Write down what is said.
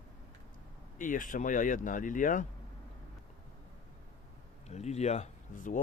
I jeszcze moja jedna lilia. Lilia.